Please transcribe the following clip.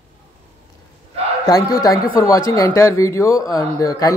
Thank you for watching entire video and kindly.